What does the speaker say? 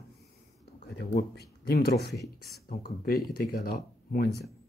Donc هذا هو b اللي مضروب فيه x، donc b est égal à moins 1.